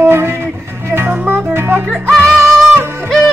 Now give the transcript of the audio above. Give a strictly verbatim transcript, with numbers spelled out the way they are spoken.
Get the motherfucker out!